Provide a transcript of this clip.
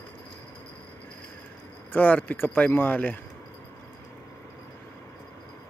Карпика поймали.